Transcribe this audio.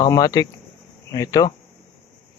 Kamatik, ito.